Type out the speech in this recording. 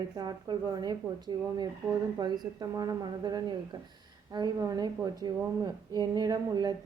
ஆட்கொள்பவனே போற்றி. ஓம் எப்போதும் பரிசுத்தமான மனதுடன் இருக்க அருள்பவனே போற்றி. ஓம் என்னிடம் உள்ள.